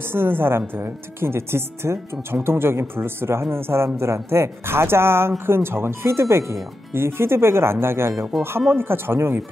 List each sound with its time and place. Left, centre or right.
0.1 s speech: right